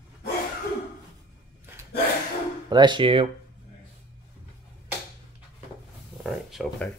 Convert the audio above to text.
Bless you. All right, so back.